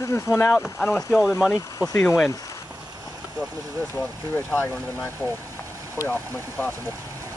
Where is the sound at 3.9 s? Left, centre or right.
Left.